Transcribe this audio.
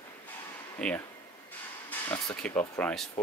Here, that's the kick-off price,